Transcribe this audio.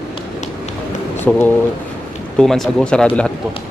So, 2 months ago, sarado lahat ito.